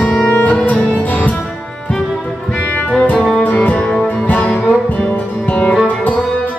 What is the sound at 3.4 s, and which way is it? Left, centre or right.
Music, left.